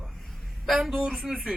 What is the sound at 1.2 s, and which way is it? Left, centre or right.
Speech, centre.